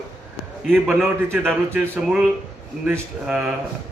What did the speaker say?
ही बनावटीचे दारूचे समूळ.